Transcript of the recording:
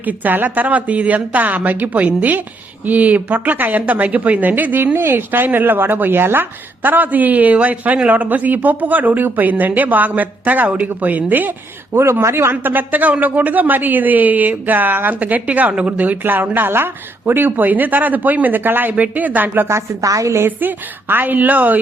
ఉడికించాలా. తర్వాత ఇది అంతా మగ్గిపోయింది, ఈ పొట్లకాయ అంతా మగ్గిపోయిందండి. దీన్ని స్ట్రైనర్లో వడబోయాలా. తర్వాత ఈ స్ట్రైనర్లో వడబోసి ఈ పప్పు కూడా ఉడికిపోయిందండి, బాగా మెత్తగా ఉడికిపోయింది. మరి అంత మెత్తగా ఉండకూడదు, మరి ఇది అంత గట్టిగా ఉండకూడదు, ఇట్లా ఉండాలా. ఉడికిపోయింది. తర్వాత పొయ్యి మీద కళాయి పెట్టి దాంట్లో కాసింత ఆయిల్ వేసి ఆయిల్లో